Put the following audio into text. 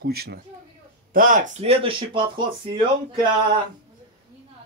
Скучно. Так, следующий подход, съемка.